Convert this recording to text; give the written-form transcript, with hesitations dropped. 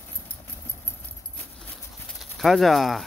가자.